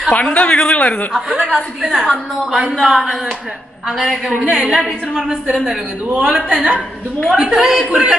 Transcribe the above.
പണ്ട് വികൃതികളായിരുന്നു. അപ്പുറത്തെ class teacher വന്നോ വന്നോ എന്നൊക്കെ. അങ്ങനെയൊക്കെ. പിന്നെ എല്ലാ ടീച്ചർമാരുടെ സ്ഥിരം തരും ഇതുപോലെ തന്നെ ഇതുപോലെ. ഇത്രയും.